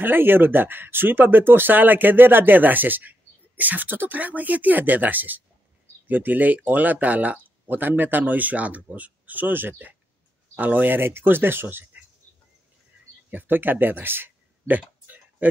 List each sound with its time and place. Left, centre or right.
0.0 s speech: right
13.3 s speech: right